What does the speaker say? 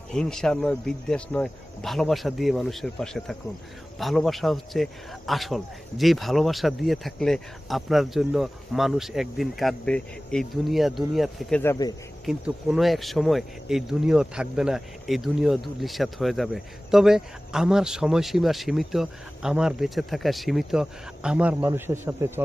হিংসা নয়, বিদ্বেষ নয়, ভালোবাসা দিয়ে মানুষের পাশে থাকুন। ভালোবাসা হচ্ছে আসল। যেই ভালোবাসা দিয়ে থাকলে আপনার জন্য মানুষ একদিন কাঁদবে, এই দুনিয়া দুনিয়া থেকে যাবে, কিন্তু কোনো এক সময় এই দুনিয়াও থাকবে না, এই দুনিয়া ধূলিসাৎ হয়ে যাবে। তবে আমার সময়সীমা সীমিত, আমার বেঁচে থাকা সীমিত, আমার মানুষের সাথে।